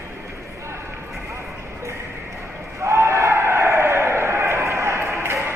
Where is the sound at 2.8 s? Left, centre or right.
Right.